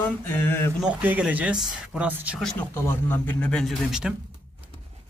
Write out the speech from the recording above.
Bu noktaya geleceğiz. Burası çıkış noktalarından birine benziyor demiştim.